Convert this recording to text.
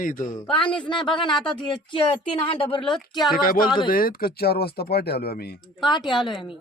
इथं. पाणीच नाही बघा ना आता, ते तीन हांड भरलं, 4 ते काय बोलतात वाजता आलोय. आहेत का 4 वाजता पहाटे आलो आम्ही. पहाटे आलोय आम्ही.